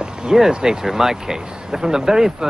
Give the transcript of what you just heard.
Years later, in my case, that from the very first